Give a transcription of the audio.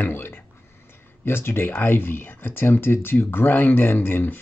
Wood. Yesterday, Ivy attempted to grind and